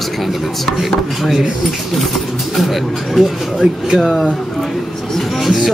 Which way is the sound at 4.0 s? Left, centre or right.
Centre.